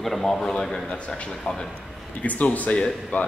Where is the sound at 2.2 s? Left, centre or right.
Left.